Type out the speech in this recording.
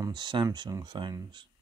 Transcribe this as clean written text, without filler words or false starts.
On Samsung phones.